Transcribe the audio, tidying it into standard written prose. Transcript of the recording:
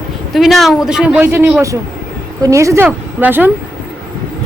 তুমি না ওদের সঙ্গে বইটা নিয়ে বসো। তো নিয়ে এসেছো বাসন?